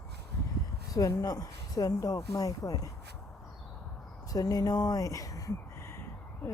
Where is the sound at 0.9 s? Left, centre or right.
Left.